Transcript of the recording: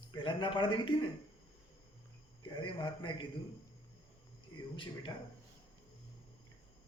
પહેલાં જ ના પાડી દેવી હતી ને. ત્યારે મહાત્માએ કીધું કે એવું છે બેટા.